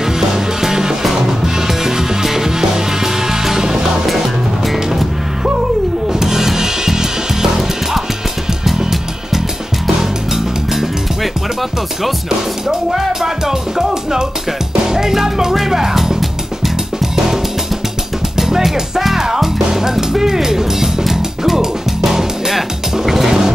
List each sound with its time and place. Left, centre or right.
0.0 s music: centre
6.0 s music: centre
10.3 s music: centre
13.2 s music: centre
22.0 s music: centre